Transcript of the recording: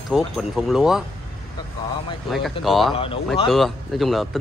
Thuốc, bình phun lúa, cắt cỏ, máy cắt cỏ, máy cưa, nói chung là tính.